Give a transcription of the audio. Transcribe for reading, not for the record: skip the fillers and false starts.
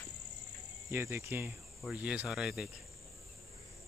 ये देखें और ये सारा ये देखें।